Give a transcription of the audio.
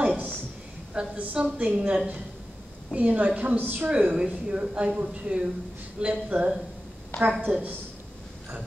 Place. But there's something that, you know, comes through if you're able to let the practice.